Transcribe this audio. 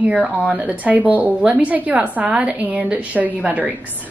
Here on the table. Let me take you outside and show you my drinks.